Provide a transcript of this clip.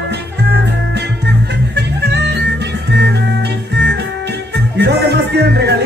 ¿Y dónde más quieren regalitos?